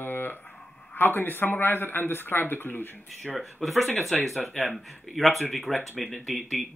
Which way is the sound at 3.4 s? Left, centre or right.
Centre.